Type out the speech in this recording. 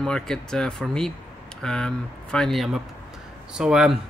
Market for me. Finally, I'm up. So.